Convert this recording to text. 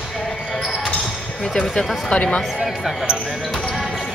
めちゃめちゃ助かります。